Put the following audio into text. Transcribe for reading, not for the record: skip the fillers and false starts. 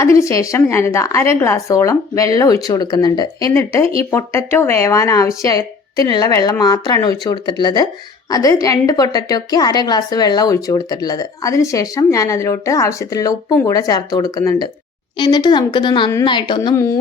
അതിനുശേഷം ഞാനിതാ അര ഗ്ലാസോളം വെള്ളം ഒഴിച്ചു കൊടുക്കുന്നുണ്ട്. എന്നിട്ട് ഈ പൊട്ടറ്റോ വേവാൻ ആവശ്യത്തിനുള്ള വെള്ളം മാത്രമാണ് ഒഴിച്ചു കൊടുത്തിട്ടുള്ളത്. അത് 2 പൊട്ടറ്റോയ്ക്ക് അര ഗ്ലാസ് വെള്ളം ഒഴിച്ചു കൊടുത്തിട്ടുള്ളത്. അതിനുശേഷം ഞാൻ അതിലോട്ട് ആവശ്യത്തിനുള്ള ഉപ്പും കൂടെ ചേർത്ത് കൊടുക്കുന്നുണ്ട്. എന്നിട്ട് നമുക്കിത് നന്നായിട്ടൊന്ന്